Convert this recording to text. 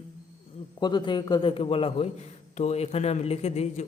কত থেকে কতকে বলা হয়। তো এখানে আমি লিখে দিই যে।